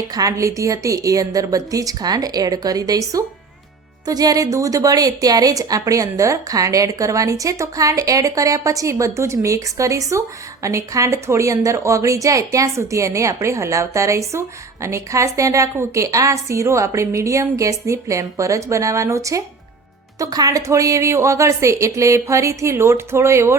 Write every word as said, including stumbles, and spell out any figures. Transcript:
ખાંડ લીધી હતી એ અંદર બધી જ ખાંડ એડ કરી દઈશું. તો જ્યારે દૂધ બળે ત્યારે જ આપણે અંદર ખાંડ એડ કરવાની છે. તો ખાંડ એડ કર્યા પછી બધું જ મિક્સ કરીશું અને ખાંડ થોડી અંદર ઓગળી જાય ત્યાં સુધી એને આપણે હલાવતા રહીશું. અને ખાસ ધ્યાન રાખવું કે આ શીરો આપણે મીડિયમ ગેસની ફ્લેમ પર જ બનાવવાનો છે. તો ખાંડ થોડી એવી ઓગળશે એટલે ફરીથી લોટ થોડો એવો.